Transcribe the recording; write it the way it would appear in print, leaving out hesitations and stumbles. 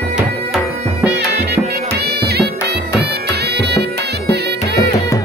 (no speech)